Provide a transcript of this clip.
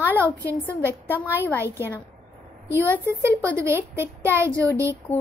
നാല് ഓപ്ഷൻസും വ്യക്തമായി വായിക്കണം. USSൽ പൊതുവെ തെറ്റായ ജോഡി.